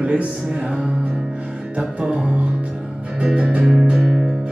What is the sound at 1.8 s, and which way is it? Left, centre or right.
Music, right.